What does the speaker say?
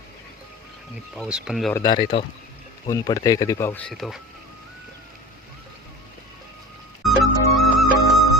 आणि पाऊस पण जोरदार येतो, ऊन पडते, कधी पाऊस येतो.